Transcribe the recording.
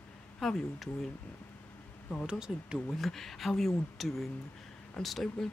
How are you all doing? No, I don't say doing. How are you all doing? And today we're going